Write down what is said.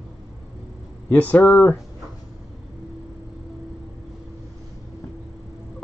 Yes, sir.